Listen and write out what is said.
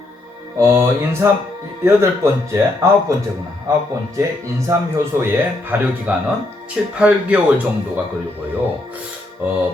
인삼 여덟 번째, 아홉 번째구나. 아홉 번째 인삼 효소의 발효 기간은 7, 8개월 정도가 걸리고요.